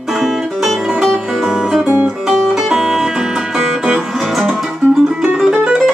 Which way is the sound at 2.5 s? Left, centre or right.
Centre.